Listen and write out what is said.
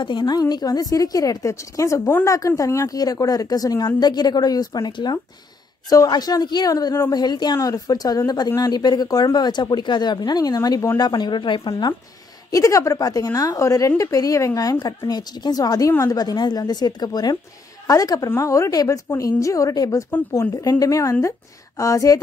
பார்த்தீங்கன்னா இன்றைக்கி வந்து சிறுகீரை எடுத்து வச்சுருக்கேன். ஸோ போண்டாக்குன்னு தனியாக கீரை கூட இருக்குது. ஸோ நீங்கள் அந்த கீரை கூட யூஸ் பண்ணிக்கலாம். ஸோ ஆக்சுவலாக அந்த கீரை வந்து பார்த்திங்கன்னா ரொம்ப ஹெல்த்தியான ஒரு ஃபுட். ஸோ அது வந்து பார்த்திங்கன்னா நிறைய பேருக்கு குழம்பு வச்சா பிடிக்காது அப்படின்னா நீங்கள் இந்த மாதிரி போண்டா பண்ணி கூட ட்ரை பண்ணலாம். இதுக்கப்புறம் பார்த்தீங்கன்னா ஒரு 2 பெரிய வெங்காயம் கட் பண்ணி வச்சுருக்கேன். ஸோ அதையும் வந்து பார்த்திங்கன்னா இதில் வந்து சேர்த்துக்க போகிறேன். அதுக்கப்புறமா 1 டேபிள் ஸ்பூன் இஞ்சி, 1 டேபிள் ஸ்பூன் பூண்டு ரெண்டுமே வந்து சேர்த்து.